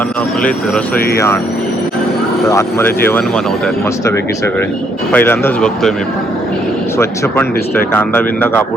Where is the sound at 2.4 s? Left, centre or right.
Centre.